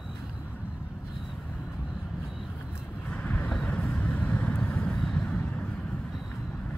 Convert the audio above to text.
(no speech)